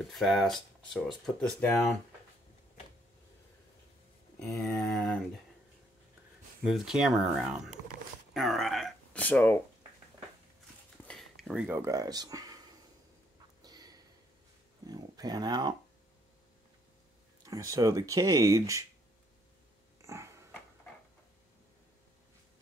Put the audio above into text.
Fast. So let's put this down and move the camera around. All right, so here we go, guys. And we'll pan out. So the cage